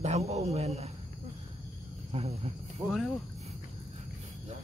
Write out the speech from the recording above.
ដើមបងមែន។ បង។